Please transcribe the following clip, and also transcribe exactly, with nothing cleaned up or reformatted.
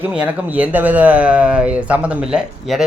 எனக்கும் எந்தவித சம்மந்தம் இல்லை. எடை.